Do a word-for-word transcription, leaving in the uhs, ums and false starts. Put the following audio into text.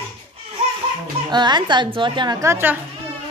Ờ anh chọn cho cho nó có cho.